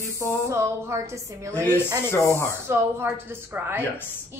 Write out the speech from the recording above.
People. So hard to simulate. It is and so hard. So hard to describe. Yes.